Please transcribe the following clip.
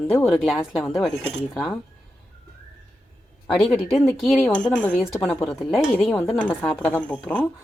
வந்து ஒரு கிளாஸில் வந்து வடிகட்டிக்கலாம். வடிகட்டிட்டு இந்த கீரையை வந்து நம்ம வேஸ்ட்டு பண்ண போகிறதில்ல, இதையும் வந்து நம்ம சாப்பிட தான் போகிறோம்.